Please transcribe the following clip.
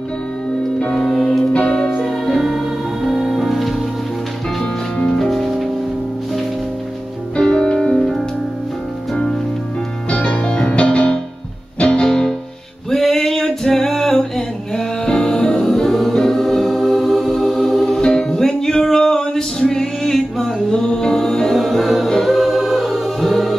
When you're down and out, when you're on the street, my Lord.